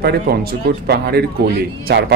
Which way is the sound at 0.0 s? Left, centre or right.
Right.